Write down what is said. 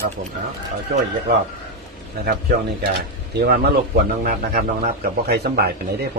ครับผมเอาโจ้อีกรอบ นะครับ ช่วงนี้ก็ถือว่ามารบกวนน้องนัทนะครับน้องนัทกับพ่อใครสำบายไปไหนได้